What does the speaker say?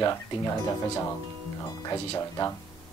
得订阅、按赞、分享哦，然后开启小铃铛。